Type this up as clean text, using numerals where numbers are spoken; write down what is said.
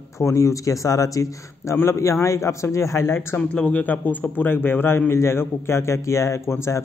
Phone use किया, सारा चीज़। मतलब यहाँ एक आप समझिए हाईलाइट्स का मतलब हो गया कि आपको उसका पूरा एक ब्यौरा मिल जाएगा, को क्या क्या किया है, कौन सा ऐप।